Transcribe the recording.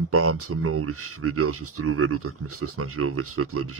Pán se mnou, když viděl, že studuju vědu, tak mi se snažil vysvětlit, že